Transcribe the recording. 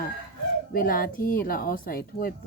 เวลาที่เราเอาใส่ถ้วย